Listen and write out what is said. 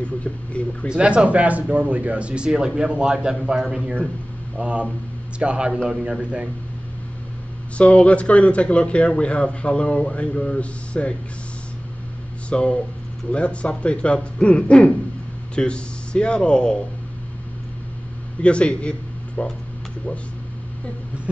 If we could increase. So that's how fast it normally goes. So you see, like, we have a live dev environment here. It's got high reloading and everything. So let's go in and take a look here. We have Hello Angular 6. So let's update that to Seattle. You can see it, well, it was.